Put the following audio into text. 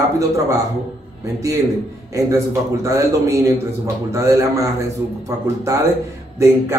Rápido trabajo, ¿me entienden? Entre su facultad del dominio, entre su facultad del amarre, en sus facultades de